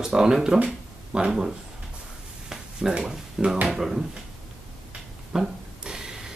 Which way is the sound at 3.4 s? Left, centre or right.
Centre.